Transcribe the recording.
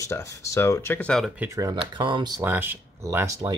Stuff. So check us out at patreon.com/lastlight.